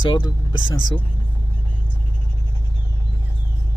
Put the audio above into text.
Co? Bez sensu.